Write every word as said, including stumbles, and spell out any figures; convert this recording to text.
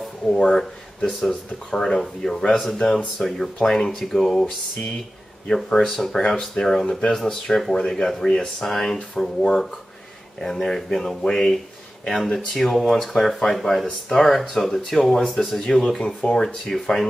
Or this is the card of your residence, so you're planning to go see your person. Perhaps they're on the business trip or they got reassigned for work and they've been away. And the Two of Wands clarified by the Star. So the Two of Wands, this is you looking forward to finally